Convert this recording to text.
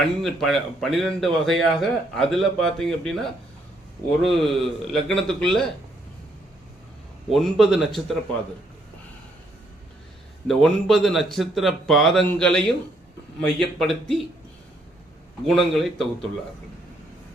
12 வகையாக. அதில் பார்த்தீங்க அப்படின்னா ஒரு லக்னத்துக்குள்ள 9 நட்சத்திர பாதம் இருக்கு. இந்த 9 நட்சத்திர பாதங்களையும் மையப்படுத்தி குணங்களை தொகுத்துள்ளார்கள்.